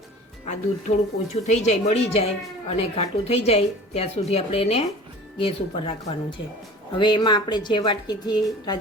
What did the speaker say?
આ દૂધ થોડુંક ઓછું થઈ જાય, બળી જાય અને ઘાટું થઈ જાય ત્યાં સુધી આપણે એને ગેસ ઉપર રાખવાનું છે. હવે એમાં આપણે જે વાટકીથી